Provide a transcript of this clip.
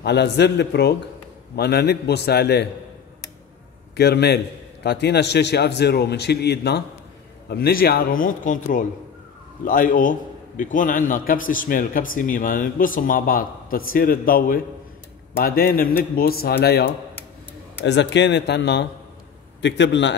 على زر ال prog بدنا نكبس عليه كرمال تعطينا الشاشة F0، بنشيل ايدنا، بنجي على ال remote control ال I/O، بيكون عندنا كبسة شمال وكبسه يمين، بدنا نكبسهم مع بعض تتصير تضوي. بعدين بنكبس عليها، إذا كانت عندنا بتكتب لنا.